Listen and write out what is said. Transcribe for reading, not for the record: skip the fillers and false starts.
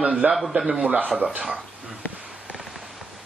لا بد من ملاحظتها.